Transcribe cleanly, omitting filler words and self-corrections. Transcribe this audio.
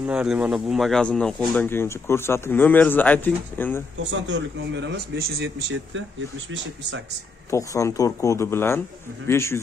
Tushunarli, mana bu magazindan qo'ldan kelgancha ko'rsatdik. Nomeringizni ayting endi. 94lik nomerimiz 577 75 78. 94 kodi bilan 500.